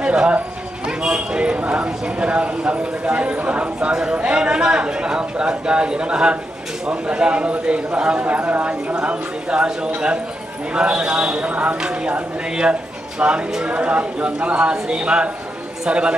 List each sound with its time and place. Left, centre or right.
0.0 s a man's voice: centre